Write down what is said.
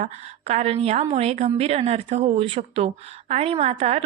कारण यामुळे गंभीर अनर्थ होऊ शकतो आणि माता.